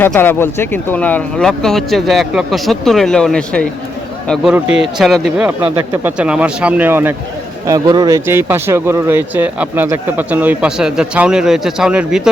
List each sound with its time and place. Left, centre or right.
0.0 s speech: centre